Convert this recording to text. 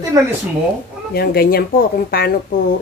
Inalis mo? Yan, ganyan po kung paano po.